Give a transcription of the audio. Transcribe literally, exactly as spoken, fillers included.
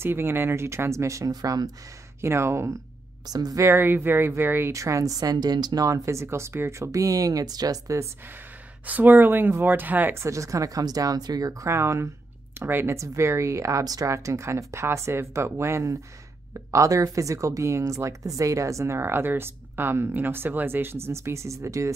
Receiving an energy transmission from, you know, some very, very, very transcendent, non-physical spiritual being. It's just this swirling vortex that just kind of comes down through your crown, right? And it's very abstract and kind of passive. But when other physical beings like the Zetas, and there are other, um, you know, civilizations and species that do this.